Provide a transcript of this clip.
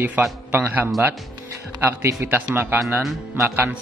Sifat penghambat aktivitas makan.